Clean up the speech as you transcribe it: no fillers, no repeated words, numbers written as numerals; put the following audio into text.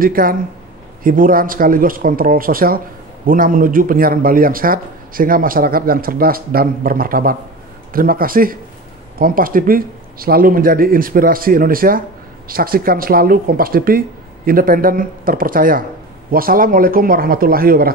Pendidikan, hiburan sekaligus kontrol sosial guna menuju penyiaran Bali yang sehat sehingga masyarakat yang cerdas dan bermartabat. Terima kasih. Kompas TV selalu menjadi inspirasi Indonesia. Saksikan selalu Kompas TV, independen, terpercaya. Wassalamualaikum warahmatullahi wabarakatuh.